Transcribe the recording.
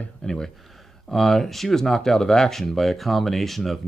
Anyway, she was knocked out of action by a combination of